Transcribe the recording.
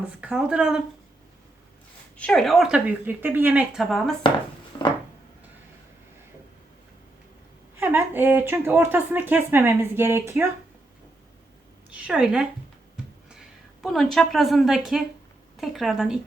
Kaldıralım. Şöyle orta büyüklükte bir yemek tabağımız. Hemen çünkü ortasını kesmememiz gerekiyor. Şöyle bunun çaprazındaki tekrardan iki.